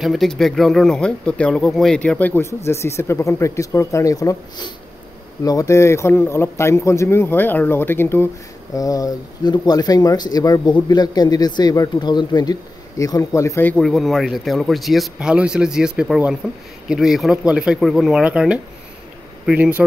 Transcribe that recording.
Mathematics বেকগ্ৰাউণ্ডৰ নহয়, তো তেওঁলোকক মই এতিয়াৰ পৰাই কৈছোঁ যে CSAT পেপাৰখন প্ৰেক্টিছ কৰক, কাৰণ এইখনত লগতে এইখন অলপ টাইম কনজিউমিং হয় আৰু লগতে কিন্তু যোনটো কোৱালিফাইং মাৰ্কছ, এইবাৰ বহুতবিলাক কেণ্ডিডেটছে এইবাৰ 2020ত এইখন কোৱালিফাই কৰিব নোৱাৰিলে। তেওঁলোকৰ GS ভাল হৈছিলে, GS paper ওৱানখন, কিন্তু এইখনত কোৱালিফাই কৰিব নোৱাৰাৰ কাৰণে প্ৰিলিমছৰ।